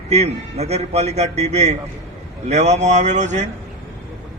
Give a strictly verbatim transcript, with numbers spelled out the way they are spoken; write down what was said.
Team, નગરપાલિકા ટીમે લેવામાં આવેલો છે.